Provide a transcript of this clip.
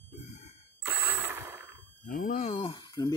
I don't know. Gonna be